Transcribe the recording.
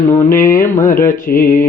నే మరచి.